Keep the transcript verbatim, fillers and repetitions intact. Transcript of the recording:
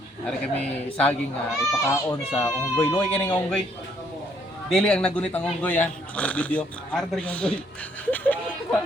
Ari kami saging nga ipakaon sa unggoy. Luoy kini nga unggoy. Dili ang nagunit ang unggoy ah. Ang video. Ari diri ang unggoy.